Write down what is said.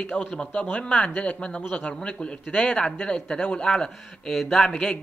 Breakout لمنطقه مهمة، عندنا إكمال نموذج harmonic والارتداد، عندنا التداول أعلى دعم جيد.